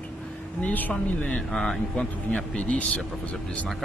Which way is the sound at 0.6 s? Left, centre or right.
Left.